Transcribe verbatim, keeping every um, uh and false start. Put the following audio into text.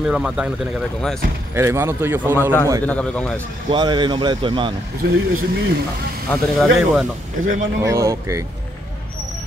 Mío lo mataron y no tiene que ver con eso. El hermano tuyo fue uno de los muertos. No tiene que ver con eso. ¿Cuál es el nombre de tu hermano? Ese, ese mismo. Anthony Gabriel, bueno. Ese hermano mío. Oh, ok.